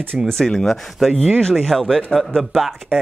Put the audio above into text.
The ceiling there, they usually held it at the back